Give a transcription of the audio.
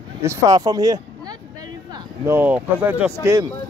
It's far from here? Not very far. No, because I just came.